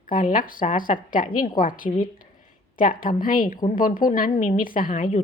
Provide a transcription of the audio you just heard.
การรักษาสัจจะยิ่งกว่าชีวิต จะทำให้ขุนพลผู้นั้นมีมิตรสหายอยู่